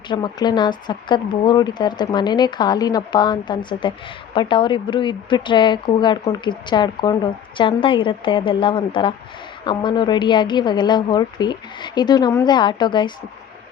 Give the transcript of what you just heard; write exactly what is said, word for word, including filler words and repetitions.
ಮಕ್ಕಳನ್ನ ಸಖತ್ ಬೋರ್ ಹೊಡಿತಾ ಇರುತ್ತೆ, ಮನೆಯೇ ಖಾಲಿನಪ್ಪ ಅಂತ ಅನಿಸುತ್ತೆ. ಬಟ್ ಅವರಿಬ್ಬರು ಇದ್ಬಿಟ್ರೆ ಕೂಗಾಡ್ಕೊಂಡು ಕಿರ್ಚಾಡ್ಕೊಂಡು ಚೆಂದ ಇರುತ್ತೆ ಅದೆಲ್ಲ ಒಂಥರ. ಅಮ್ಮನೂ ರೆಡಿಯಾಗಿ ಇವಾಗೆಲ್ಲ ಹೊರಟ್ವಿ. ಇದು ನಮ್ಮದೇ ಆಟೋ ಗೈಸ್.